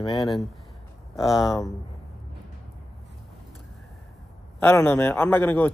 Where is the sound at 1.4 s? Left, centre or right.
Centre.